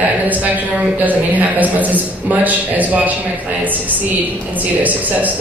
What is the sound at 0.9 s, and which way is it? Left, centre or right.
A man's voice, right.